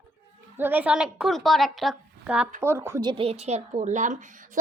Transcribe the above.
তো গাইস, অনেকক্ষণ পর একটা কাপড় খুঁজে পেয়েছি আর পরলাম।